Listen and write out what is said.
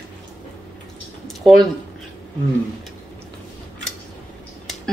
Cold.